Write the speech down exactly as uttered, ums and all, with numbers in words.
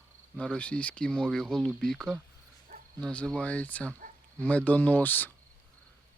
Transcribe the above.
На російській мові голубіка називається медонос.